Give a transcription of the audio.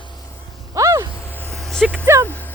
Ah! Çıktım.